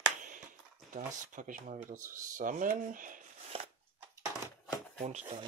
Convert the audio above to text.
Das packe ich mal wieder zusammen. Und dann